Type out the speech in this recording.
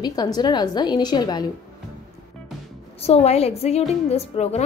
Be considered as the initial value. So while executing this program,